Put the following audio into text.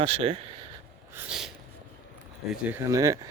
আসে, এই যে এখানে।